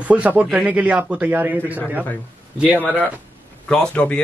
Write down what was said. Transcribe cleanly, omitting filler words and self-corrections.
Full support करने के लिए आपको तैयार है, देख सकते हैं आप। ये हमारा क्रॉस डॉबी है।